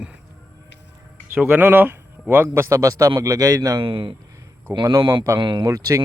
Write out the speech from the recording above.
So ganun, no? Huwag basta-basta maglagay ng kung ano mang pang mulching.